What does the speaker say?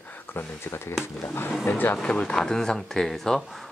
그런 렌즈가 되겠습니다. 렌즈 앞캡을 닫은 상태에서